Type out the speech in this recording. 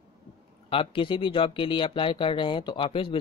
आप किसी भी जॉब के लिए अप्लाई कर रहे हैं तो ऑफिस।